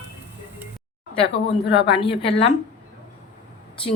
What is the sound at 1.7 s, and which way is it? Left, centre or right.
Speech, centre.